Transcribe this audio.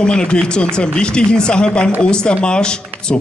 Kommen wir natürlich zu unserer wichtigen Sache beim Ostermarsch, zum